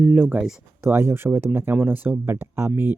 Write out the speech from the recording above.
Hello guys, তো I hope সবাই তোমরা কেমন আছো। বাট আমি